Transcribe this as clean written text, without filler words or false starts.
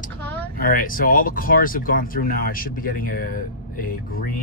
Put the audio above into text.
All right, so all the cars have gone through now. I should be getting a green.